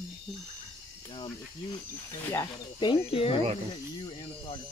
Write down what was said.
If you Yeah, thank you. You're welcome. You and the frog.